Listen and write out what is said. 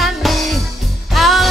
Me.